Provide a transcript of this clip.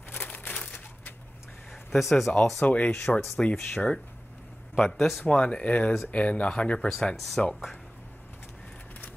This is also a short sleeve shirt, but this one is in 100% silk.